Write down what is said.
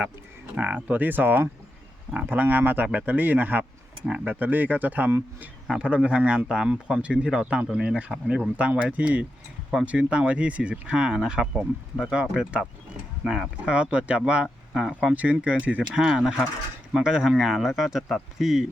ตัวที่2พลังงานมาจากแบตเตอรี่นะครับแบตเตอรี่ก็จะทำพัดลมจะทำงานตามความชื้นที่เราตั้งตรงนี้นะครับ อันนี้ผมตั้งไว้ที่ความชื้นตั้งไว้ที่ 45 นะครับผมแล้วก็ไปตัด นะครับถ้าเขาตรวจจับว่าความชื้นเกิน 45 นะครับ มันก็จะทำงานแล้วก็จะตัดที่